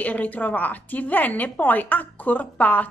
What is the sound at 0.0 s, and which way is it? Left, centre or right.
A woman's voice, left.